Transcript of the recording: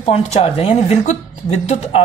Point charge है, यानी विद्युत।